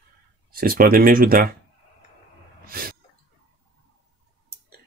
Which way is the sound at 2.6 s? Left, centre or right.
Right.